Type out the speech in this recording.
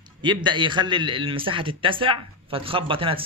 يبدا يخلي المساحة تتسع، فتخبط هنا.